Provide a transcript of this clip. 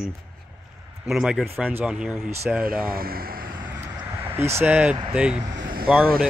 One of my good friends on here, he said they borrowed it.